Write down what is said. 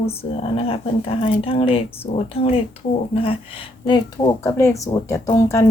เสือนะคะ เพิ่นก็ให้ทั้งเลขสูตรทั้งเลขธูปนะคะ เลขธูปกับเลขสูตรจะตรงกัน